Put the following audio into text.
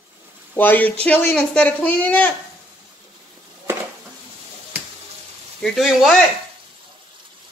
While you're chilling instead of cleaning it? You're doing what?